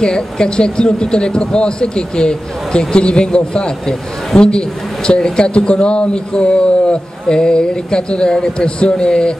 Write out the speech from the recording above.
Che accettino tutte le proposte che gli vengono fatte. Quindi c'è il ricatto economico, il ricatto della repressione.